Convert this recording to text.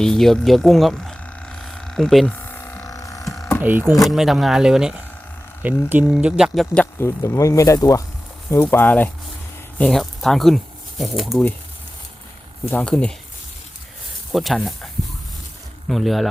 เหยื่อกุ้งครับ กุ้งเป็น ไอ้กุ้งเป็นไม่ทำงานเลยวันนี้ เห็นกินยึกยักยักยักอยู่แต่ไม่ได้ตัว ไม่รู้ปลาอะไร นี่ครับ ทางขึ้น โอ้โห ดูดิ ดูทางขึ้นดิ โคตรชันอะนู่นเรือเรา